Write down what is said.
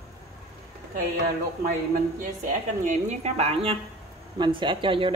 Thì luộc mì mình chia sẻ kinh nghiệm với các bạn nha. Mình sẽ cho vô.